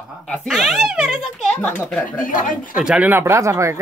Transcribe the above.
Así va. Ay, pero eso quema. No, no, espera, espera. Echarle una brasa para que